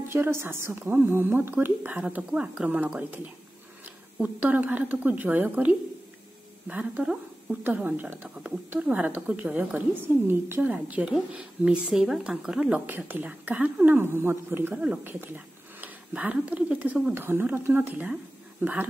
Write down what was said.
ରାଜ୍ୟର ଶାସକ ମହମ୍ମଦ ଗୋରୀ ଭାରତକୁ ଆକ୍ରମଣ କରିଥିଲେ। ଉତ୍ତର ଭାରତକୁ ଜୟ କରି, ଭାରତର ଉତ୍ତର ଅଞ୍ଚଳ ତକ, ଉତ୍ତର ଭାରତକୁ ଜୟ କରି ସେ ନିଜ ରାଜ୍ୟରେ ମିଶେଇବା ତାଙ୍କର ଲକ୍ଷ୍ୟ ଥିଲା। କାହାର ନା ମହମ୍ମଦ ଘୋରୀଙ୍କର ଲକ୍ଷ୍ୟ ଥିଲା। ଭାରତରେ ଯେତେ ସବୁ ଧନରତ୍ନ ଥିଲା, ଭାରତ।